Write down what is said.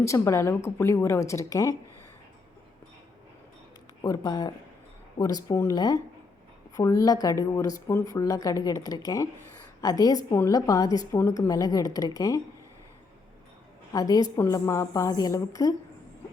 எலுமிச்சம்பழம் அளவுக்கு புளி ஊற வச்சுருக்கேன். ஒரு ஸ்பூனில் ஃபுல்லாக கடுகு, ஒரு ஸ்பூன் ஃபுல்லாக கடுகு எடுத்திருக்கேன். அதே ஸ்பூனில் பாதி ஸ்பூனுக்கு மிளகு எடுத்திருக்கேன். அதே ஸ்பூனில் பாதி அளவுக்கு.